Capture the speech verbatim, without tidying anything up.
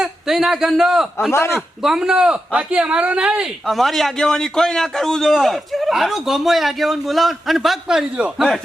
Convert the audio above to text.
તો એના ઘરનો અને અમારી- તમારા ગામનો, બાકી અમારો નહીં. અમારી આગેવાની કોઈ ના કરવું જોઈએ. હારું, ગમો આગેવાન બોલાવો અને ભાગ પાડી દો.